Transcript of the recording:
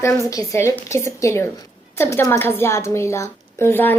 Kesip geliyorum. Tabii de makas yardımıyla. Özen.